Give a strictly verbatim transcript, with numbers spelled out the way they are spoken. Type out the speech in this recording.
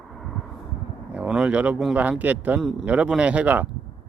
네, 오늘 여러분과 함께했던 여러분의 해가.